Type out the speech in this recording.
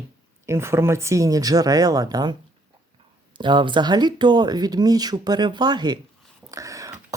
Інформаційні джерела. Да? Взагалі-то відмічу переваги.